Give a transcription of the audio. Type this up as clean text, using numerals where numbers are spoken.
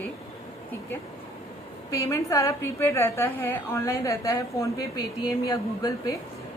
ठीक है। पेमेंट सारा प्रीपेड रहता है, ऑनलाइन रहता है, फ़ोन पे, पेटीएम या गूगल पे।